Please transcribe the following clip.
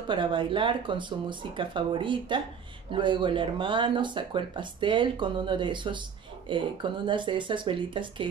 Para bailar con su música favorita. Luego el hermano sacó el pastel con unas de esas velitas que